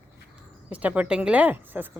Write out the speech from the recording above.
ഇഷ്ടപ്പെട്ടെങ്കിൽ സബ്സ്ക്രൈബ്.